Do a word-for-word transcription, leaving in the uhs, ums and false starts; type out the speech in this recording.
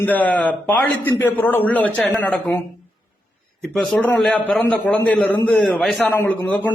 இந்த பாலித்தீன் பேப்பரோட உள்ள வச்சா என்ன நடக்கும்? இப்ப சொல்றோம் இல்லையா, பிறந்த குழந்தையில இருந்து வயசானவங்களுக்கு முதற்கொண்டு.